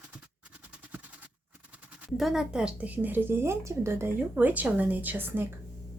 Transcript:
До натертих інгредієнтів додаю вичавлений часник.